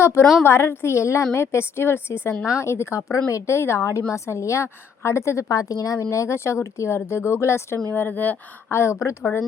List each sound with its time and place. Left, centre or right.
0.0 s a woman's voice: left
6.1 s a woman's voice: left
7.9 s a woman's voice: left